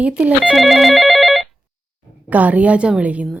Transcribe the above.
അറിയത്തില്ല അച്ഛമ്മേ. കറിയാച്ചൻ വിളിക്കുന്നു.